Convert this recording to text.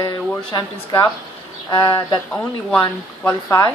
World Champions Cup that only one qualify.